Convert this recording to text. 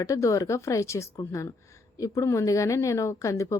దోరగా ఫ్రై చేసుకుంటున్నాను. ఇప్పుడు ముందుగానే నేను కందిపప్పు.